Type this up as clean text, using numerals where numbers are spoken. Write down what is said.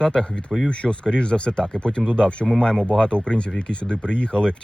Штатах, відповів, що скоріш за все так. І потім додав, що ми маємо багато українців, які сюди приїхали.